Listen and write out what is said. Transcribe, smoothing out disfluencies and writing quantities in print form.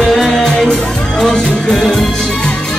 Als je kunt.